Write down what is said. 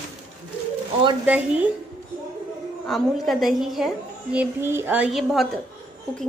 और दही, अमूल का दही है, ये भी ये बहुत कुकिंग।